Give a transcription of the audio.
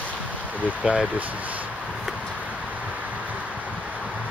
A bit bad. This is.